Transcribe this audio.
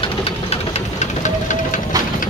(no speech)